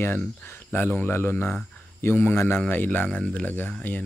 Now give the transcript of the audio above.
Lalong-lalo na yung mga nangailangan talaga. Ayan.